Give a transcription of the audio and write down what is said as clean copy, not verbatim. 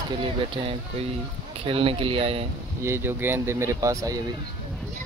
के लिए बैठे हैं, कोई खेलने के लिए आए हैं। ये जो गेंद है मेरे पास आई अभी।